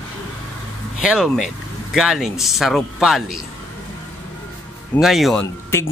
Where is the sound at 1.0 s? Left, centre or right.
Centre.